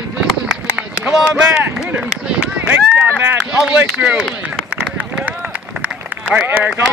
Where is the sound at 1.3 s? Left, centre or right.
Centre.